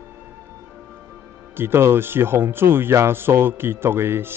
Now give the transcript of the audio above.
祈祷是奉主耶稣基督的。